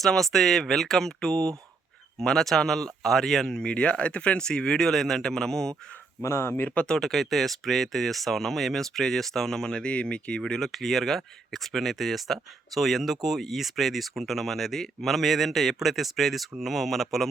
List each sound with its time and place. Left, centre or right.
0.0 s a man's voice: centre
3.7 s speech: left
4.9 s a man's voice: centre
6.2 s speech: left
6.8 s speech: centre
10.4 s speech: centre